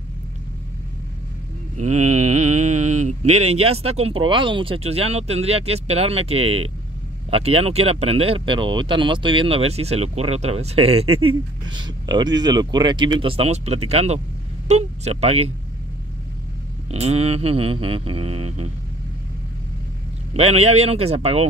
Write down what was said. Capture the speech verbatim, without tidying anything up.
Mm, miren, ya está comprobado, muchachos. Ya no tendría que esperarme a que, a que ya no quiera prender. Pero ahorita nomás estoy viendo a ver si se le ocurre otra vez. A ver si se le ocurre aquí mientras estamos platicando. ¡Pum! Se apague. Bueno, ya vieron que se apagó.